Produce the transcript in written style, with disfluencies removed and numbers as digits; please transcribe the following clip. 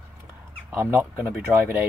I'm not going to be driving